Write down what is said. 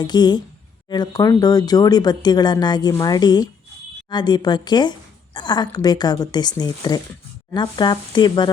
ಹೇಳ್ಕೊಂಡು ಜೋಡಿ ಬತ್ತಿಗಳನ್ನಾಗಿ ಮಾಡಿ ಆ ದೀಪಕ್ಕೆ ಹಾಕಬೇಕಾಗುತ್ತೆ ಸ್ನೇಹಿತರೆ. ಹಣ ಪ್ರಾಪ್ತಿ ಬರೋ.